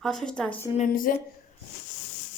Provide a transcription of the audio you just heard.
Hafiften silmemizi.